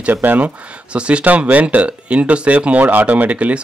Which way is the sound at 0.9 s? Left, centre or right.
Right.